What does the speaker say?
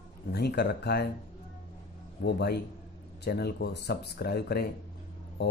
नहीं कर रखा है वो भाई चैनल को सब्सक्राइब करें।